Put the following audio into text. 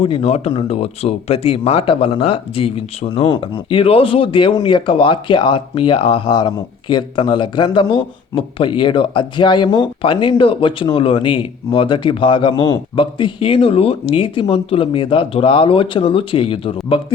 నోట నుండి వచ్చు ప్రతి మాట వలన జీవించును. ఈరోజు దేవుని యొక్క వాక్య ఆత్మీయ ఆహారము కీర్తనల గ్రంథము 37వ అధ్యాయము 12వ వచనంలోని మొదటి భాగము. భక్తిహీనులు నీతిమంతుల మీద దురాలోచనలు చేయుదురు. భక్తి